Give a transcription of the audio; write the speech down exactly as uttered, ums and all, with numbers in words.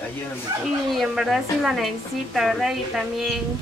Y en verdad sí la necesita, ¿verdad? Y también.